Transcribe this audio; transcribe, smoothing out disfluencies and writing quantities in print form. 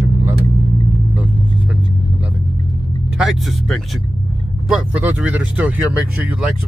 Love it. Low suspension. Love it. Tight suspension. But for those of you that are still here, make sure you like,